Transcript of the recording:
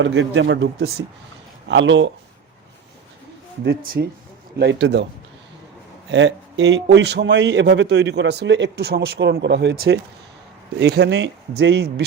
Gate দিয়ে আমরা ঢুকতেছি, আলো দিচ্ছি, লাইটটা দাও। এই ওই সময়ই এভাবে তৈরি করা ছিল, একটু সংস্করণ করা হয়েছে। তো এখানে যেই